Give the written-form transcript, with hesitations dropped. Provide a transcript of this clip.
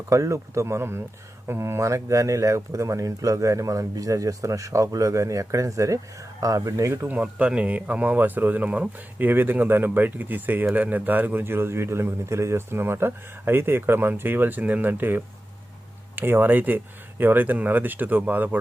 కళ్ళుప్పుతో మనం మనకు కానీ లేకపోతే మన ఇంట్లో కానీ మనం బిజినెస్ చేస్తున్న షాపులో కానీ ఎక్కడైనా సరే ఆ నెగిటివ్ మొత్తాన్ని అమావాస్య రోజున మనం ఏ విధంగా దాన్ని బయటికి తీసేయాలి అనే దాని గురించి ఈరోజు వీడియోలో మీకు నేను తెలియజేస్తున్నమాట. అయితే ఇక్కడ మనం చేయవలసింది ఏంటంటే ఎవరైతే నరదిష్టితో బాధపడుతున్నారు.